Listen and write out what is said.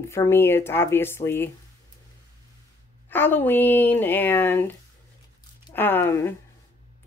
For me, it's obviously Halloween and